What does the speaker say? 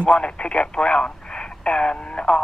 Want it to get brown. And